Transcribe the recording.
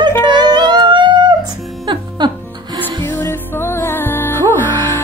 Whew.